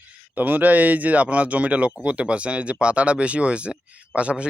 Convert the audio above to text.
তো বন্ধুরা, এই যে আপনার জমিটা লক্ষ্য করতে পারছেন, এই যে পাতাটা বেশি হয়েছে, পাশাপাশি।